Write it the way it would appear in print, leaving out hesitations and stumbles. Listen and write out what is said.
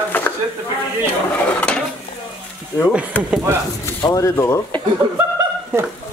Jo. Han har rydda det opp.